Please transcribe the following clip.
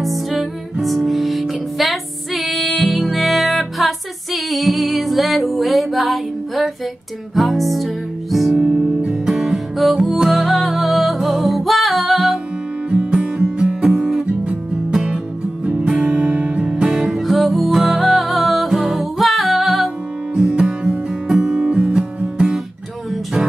Bastards confessing their apostasies, led away by imperfect imposters. Oh, oh, oh, oh, oh, oh, oh. Don't try.